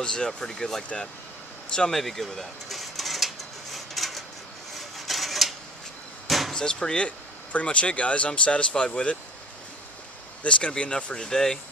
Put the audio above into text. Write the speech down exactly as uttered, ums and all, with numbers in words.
Closes it up pretty good like that. So I may be good with that. So that's pretty it. Pretty much it, guys. I'm satisfied with it. This is gonna be enough for today.